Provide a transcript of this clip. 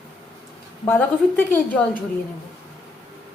বাঁধাকপির থেকে জল ঝরিয়ে নেব।